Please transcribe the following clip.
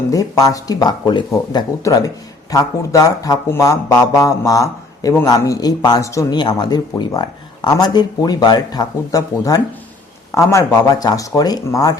পাঁচটি বাক্য লেখো। দেখো উত্তর হবে ঠাকুরদা, ঠাকুমা, বাবা, মা এবং আমি, এই পাঁচজন নিয়ে আমাদের পরিবার। আমাদের পরিবার ঠাকুরদা প্রধান। আমার বাবা চাষ করে, মা।